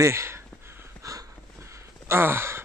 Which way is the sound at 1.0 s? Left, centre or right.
Right.